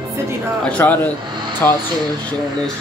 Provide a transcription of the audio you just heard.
$50. I try to talk to her, she don't listen.